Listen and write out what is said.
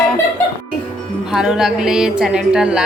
ভালো লাগলে চ্যানেলটা।